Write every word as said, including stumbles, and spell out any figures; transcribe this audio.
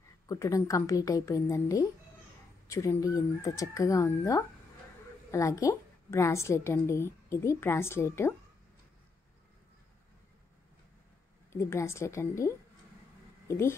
కుట్టడం కంప్లీట్ అయిపోయిందండి. చూడండి ఎంత చక్కగా ఉందో. అలాగే బ్రాస్లెట్ అండి, ఇది బ్రాస్లెట్, ఇది బ్రాస్లెట్ అండి. ఇది.